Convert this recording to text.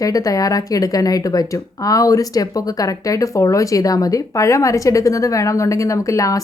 തയ്യാറാക്കി എടുക്കാനായിട്ട് പറ്റും. ആ ഒരു സ്റ്റെപ്പൊക്കെ കറക്റ്റായിട്ട് ഫോളോ ചെയ്താൽ മതി. പഴം അരച്ചെടുക്കുന്നത് വേണമെന്നുണ്ടെങ്കിൽ നമുക്ക് ലാസ്റ്റ്.